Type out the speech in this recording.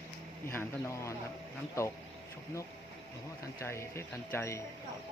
วิหารพระนอนครับ น้ำตกชมนกหลวงพ่อทันใจเทพทันใจ